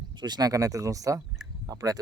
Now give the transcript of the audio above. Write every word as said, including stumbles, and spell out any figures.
చూసినాకనైతే చూస్తా, అప్పుడైతే.